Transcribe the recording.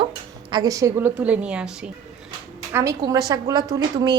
আগে সেগুলো তুলে নিয়ে আসি। আমি কুমড়া শাকগুলো তুলি, তুমি।